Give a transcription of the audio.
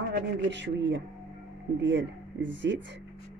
غادي ندير شوية ديال الزيت.